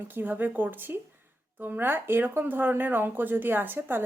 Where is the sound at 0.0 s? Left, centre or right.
Right.